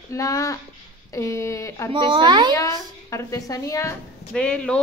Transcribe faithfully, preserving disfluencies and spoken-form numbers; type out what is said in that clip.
La eh, artesanía, artesanía de los.